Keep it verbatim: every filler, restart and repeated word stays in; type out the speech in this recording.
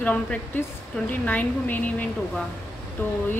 Ground practice, twenty nine को main event होगा। तो।